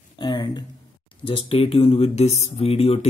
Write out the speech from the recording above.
And just stay tuned with this video.